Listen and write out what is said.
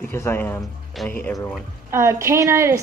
Because I am. I hate everyone. Kyanite is